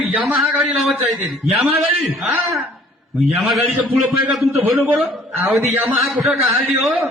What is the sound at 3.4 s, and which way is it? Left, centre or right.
A man's voice, centre.